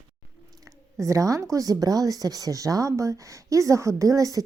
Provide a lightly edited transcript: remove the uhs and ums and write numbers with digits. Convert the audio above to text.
Зранку зібралися всі жаби і заходилися.